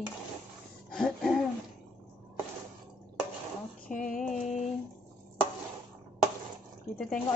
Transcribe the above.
Okey. Kita tengok.